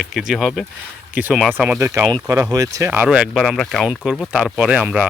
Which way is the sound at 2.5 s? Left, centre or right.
Right.